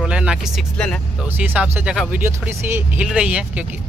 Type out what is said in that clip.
है, ना कि 6 लेन है। तो उसी हिसाब से जगह वीडियो थोड़ी सी हिल रही है क्योंकि।